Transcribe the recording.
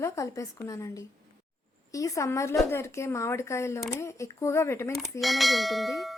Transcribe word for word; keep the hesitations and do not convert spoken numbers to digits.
కలిపేసుకున్నానండి. ఈ సమ్మర్లో దొరికే మామిడికాయల్లోనే ఎక్కువగా విటమిన్ సి అనేది ఉంటుంది.